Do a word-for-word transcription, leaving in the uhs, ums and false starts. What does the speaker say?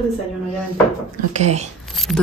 Desayuno, ya vente. Ok.